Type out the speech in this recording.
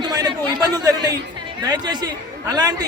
ఆయనకు ఇబ్బందులు జరిగినాయి. దయచేసి అలాంటి